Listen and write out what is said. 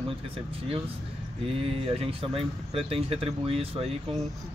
Muito receptivos e a gente também pretende retribuir isso aí com